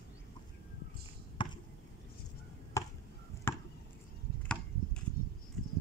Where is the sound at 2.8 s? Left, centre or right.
Centre.